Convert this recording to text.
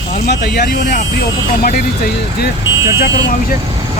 હાલમાં તૈયારીઓને આખરી ઓપ આપવા માટેની જે ચર્ચા કરવામાં આવી છે.